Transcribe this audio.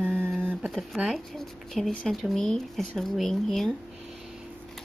butterfly that Kelly sent to me as a wing here.